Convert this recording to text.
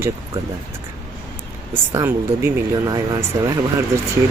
Ancak o kadardık. İstanbul'da 1 milyon hayvansever vardır diye.